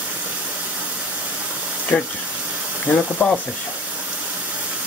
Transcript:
Че ты, не накупался еще?